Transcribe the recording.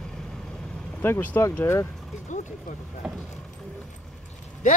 I think we're stuck, Jared. He's going too fucking fast.